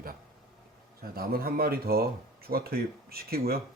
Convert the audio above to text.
자, 남은 한 마리 더 추가 투입 시키고요.